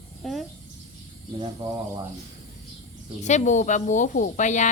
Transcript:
มันยังก็ว่าวาน ใช่โบปะโบผูกปะยา